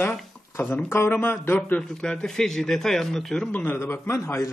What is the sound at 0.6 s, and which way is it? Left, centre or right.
Speech, left.